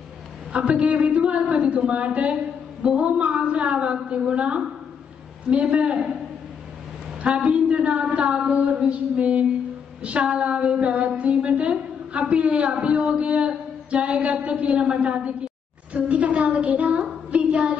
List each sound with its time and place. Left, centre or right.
0.5 s a woman's voice: right
7.2 s a woman's voice: right
17.3 s child singing: right